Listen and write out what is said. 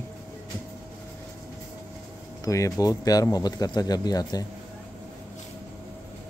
तो ये बहुत प्यार मोहब्बत करता है जब भी आते हैं।